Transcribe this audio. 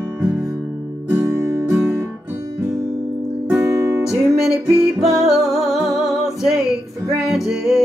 Too many people take for granted.